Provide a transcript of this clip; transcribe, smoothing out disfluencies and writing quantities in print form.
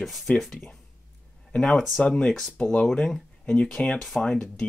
Of 50. And now it's suddenly exploding and you can't find a